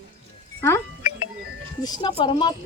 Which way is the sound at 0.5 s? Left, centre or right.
Centre.